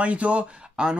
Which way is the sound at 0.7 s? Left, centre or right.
Right.